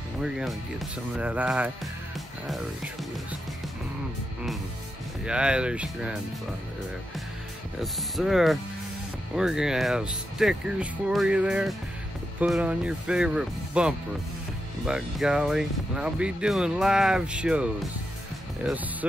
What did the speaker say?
We're going to get some of that Irish whiskey. The Irish grandfather there. Yes, sir. We're going to have stickers for you there to put on your favorite bumper. By golly. And I'll be doing live shows. Yes, sir.